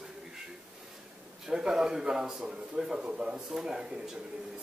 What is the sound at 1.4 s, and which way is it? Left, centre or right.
A man's voice, centre.